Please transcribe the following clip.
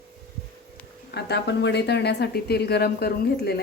आता आपण वडे तळण्यासाठी तेल गरम करून घेतलेलं.